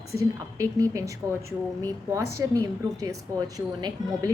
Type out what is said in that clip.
Oxygen అప్టేక్ని పెంచుకోవచ్చు, మీ పాస్చర్ని improve చేసుకోవచ్చు, neck mobility.